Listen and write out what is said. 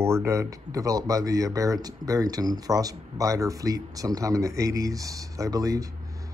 Board developed by the Barrington Frostbiter Fleet sometime in the 80s, I believe.